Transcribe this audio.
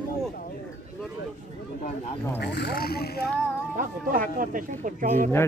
Gì nhá.